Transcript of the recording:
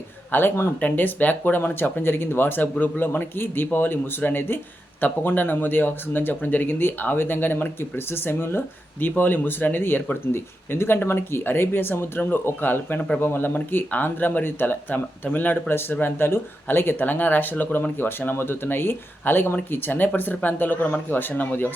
అలాగే మనం 10 days back కూడా మనం చెప్పడం జరిగింది వాట్సాప్ గ్రూప్లో, మనకి దీపావళి ముసురు అనేది తప్పకుండా నమోదయ్యే అవకాశం ఉందని చెప్పడం జరిగింది. ఆ విధంగానే మనకి ప్రస్తుత సమయంలో దీపావళి ముసురు అనేది ఏర్పడుతుంది. ఎందుకంటే మనకి అరేబియా సముద్రంలో ఒక అల్పపీడన ప్రభావం వల్ల మనకి ఆంధ్ర మరియు తమిళనాడు పరిసర ప్రాంతాలు, అలాగే తెలంగాణ రాష్ట్రాల్లో కూడా మనకి వర్షాలు నమోదవుతున్నాయి. అలాగే మనకి చెన్నై పరిసర ప్రాంతాల్లో కూడా మనకి వర్షాలు నమోదు.